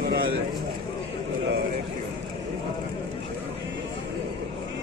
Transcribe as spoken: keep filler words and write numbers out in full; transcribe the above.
Rade.